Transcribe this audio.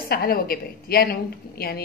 على وجبات، يعني.